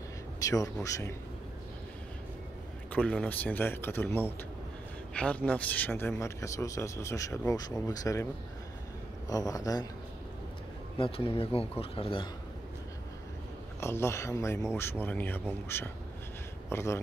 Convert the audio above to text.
тиёр бошем. Куллу нафсин заиқатул мавт. Ҳар нафс шандаи марг аст. Рӯз аз рӯзо шояд мо шумо бигзарем ва баъдан натунем ягон кор карда. Аллоҳ ҳамаи мо шуморо нигаҳбон боша, бародарон.